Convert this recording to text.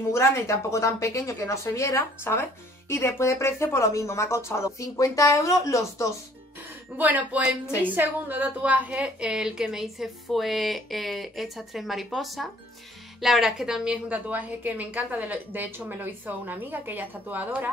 Muy grande y tampoco tan pequeño que no se viera, ¿sabes? Y después de precio, por lo mismo, me ha costado 50 euros los dos. Bueno, pues mi segundo tatuaje, el que me hice fue estas tres mariposas. La verdad es que también es un tatuaje que me encanta, de hecho me lo hizo una amiga que ella es tatuadora.